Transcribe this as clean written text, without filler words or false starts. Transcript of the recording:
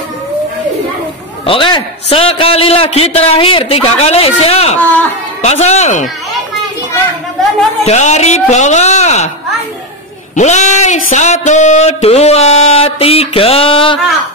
Oke, sekali lagi terakhir, 3 kali, siap. Pasang. Dari bawah. Mulai 1, 2, 3.